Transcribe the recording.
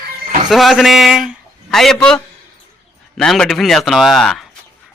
Suhasini hi చెప్పు. నాన్న tiffin చేస్తున్నావా?